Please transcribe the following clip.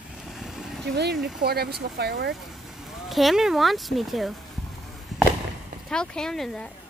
Do you really record every single firework? Camden wants me to. Tell Camden that.